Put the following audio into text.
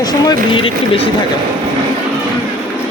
সময় ভিড় একটু বেশি থাকে।